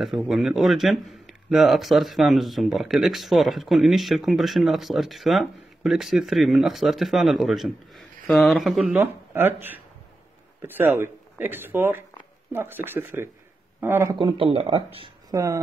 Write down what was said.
هو من ال origin لأقصى ارتفاع من الزنبرك. ال X 4 راح تكون initial compression لأقصى ارتفاع، وال X 3 من أقصى ارتفاع لل origin. فراح أقول له H بتساوي X 4 ناقص X 3. أنا راح أكون مطلع H.